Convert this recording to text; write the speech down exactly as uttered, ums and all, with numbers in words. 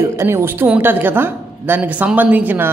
అని వస్తూ ఉంటుంది కదా, దానికి సంబంధించిన.